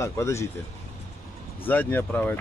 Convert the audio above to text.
Так, подождите. Задняя правая.